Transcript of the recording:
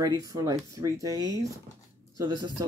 Ready for like 3 days. So this is still